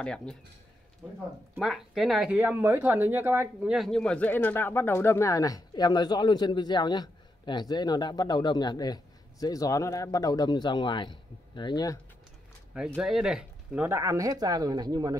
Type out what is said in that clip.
Đẹp nhé. Mà cái này thì em mới thuần rồi nha các bác nhé, nhưng mà rễ nó đã bắt đầu đâm này này, em nói rõ luôn trên video nhé. Đây, rễ nó đã bắt đầu đâm nhỉ, đây rễ gió nó đã bắt đầu đâm ra ngoài đấy nhá. Đấy, rễ đây nó đã ăn hết ra rồi này, nhưng mà nó.